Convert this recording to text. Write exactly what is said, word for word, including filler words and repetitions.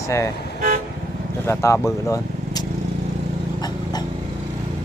Xe rất là to bự luôn.